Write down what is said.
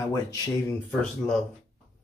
My wet shaving first love.